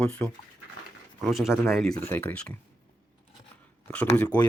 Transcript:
Ось. Коротше, вже до неї лізе, до тієї кришки. Так що, друзі, в кого є